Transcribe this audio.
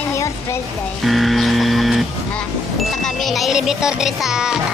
Your friends day. Sa kami na elevator diri sa.